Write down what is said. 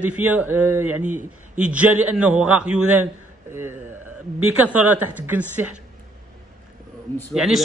Arrifiya, yeɛni, yeǧǧa li'annahu ɣax iwdan بكثرة taḥ teggen ssiḥr. Yeɛni,